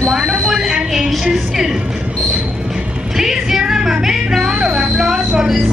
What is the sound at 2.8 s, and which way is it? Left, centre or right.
Music, right.